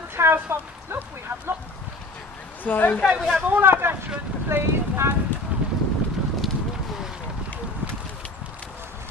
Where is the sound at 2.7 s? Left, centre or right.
Left.